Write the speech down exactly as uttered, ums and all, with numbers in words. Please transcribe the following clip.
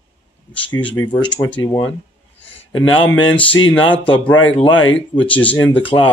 Excuse me, verse twenty-one. And now men see not the bright light which is in the cloud.